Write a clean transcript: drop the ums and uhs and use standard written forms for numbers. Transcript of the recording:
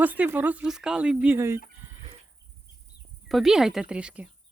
Хвости порозпускали і бігають. Побігайте трішки.